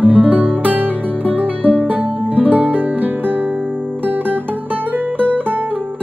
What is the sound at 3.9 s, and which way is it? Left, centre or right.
Music, right.